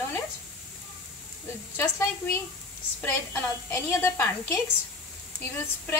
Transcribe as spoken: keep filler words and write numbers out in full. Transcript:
On it. Just like we spread another, any other pancakes, we will spread.